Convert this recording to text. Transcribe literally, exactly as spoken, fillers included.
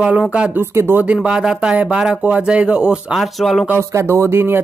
वालों का उसके दो दिन बाद आता है, बारह को आ जाएगा, और आर्ट्स वालों का उसका दो दिन या।